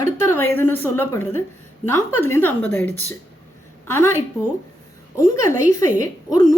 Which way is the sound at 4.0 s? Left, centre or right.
Centre.